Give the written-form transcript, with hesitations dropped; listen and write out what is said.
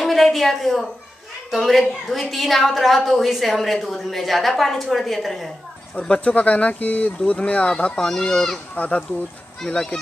मिलाई दिया के हो, तो हमरे 2-3 आवत रहा तो वही से हमरे दूध में ज़्यादा पानी छोड़ दियत रहे। और बच्चों का कहना है कि दूध में आधा पानी और आधा दूध मिला के।